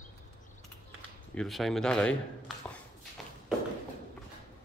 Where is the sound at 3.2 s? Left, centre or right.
Centre.